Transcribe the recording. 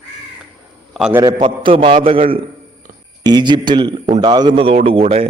അങ്ങനെ 10 ബാധകൾ ഈജിപ്തിൽ ഉണ്ടാകുന്നതോടുകൂടെ.